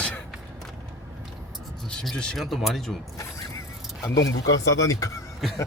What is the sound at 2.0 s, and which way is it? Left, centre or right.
Speech, centre.